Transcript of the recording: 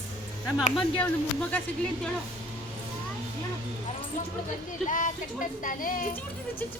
ನಮ್ಮ ಅಮ್ಮನ್ಗೆ ಒಂದು ಮೊಮ್ಮಗ ಸಿಗ್ಲಿ ಅಂತ ಹೇಳು. ಬಂದಿಲ್ಲ, ಕಟ್ಟತ್ತಾನೆ. ಚುಚ್ಚು.